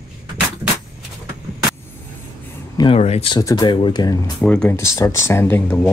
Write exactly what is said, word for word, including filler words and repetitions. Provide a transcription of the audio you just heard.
All right, so today we're going we're going to start sanding the wall.